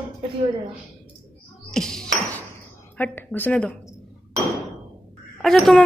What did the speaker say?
हो जाएगा। हट, घुसने दो। अच्छा तुम।